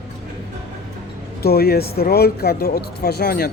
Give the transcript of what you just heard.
To jest rolka do odtwarzania.